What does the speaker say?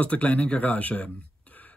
Aus der kleinen Garage.